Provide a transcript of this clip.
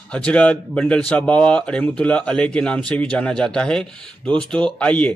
हजरत bundle Shah बाबा रहमतुल्लाह अलैह के नाम से भी जाना जाता है। दोस्तों आइए।